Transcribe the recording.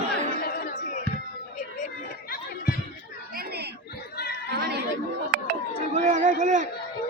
গোলে।